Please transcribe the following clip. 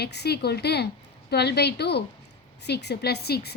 X equal to 12 by 2 6 plus 6.